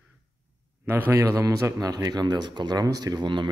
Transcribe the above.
Narxini keladigan bo'lsak, narxini ekranda yozib qoldiramiz. Telefon nomer.